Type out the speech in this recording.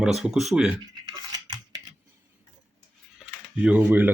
Сфокусує його вигляд.